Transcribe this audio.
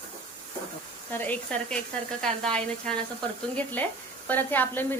तर एकसारखं एकसारखं कांदा आईनं छान असं परतून घेतलंय. परत हे आपलं.